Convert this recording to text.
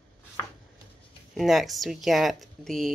Next, we get the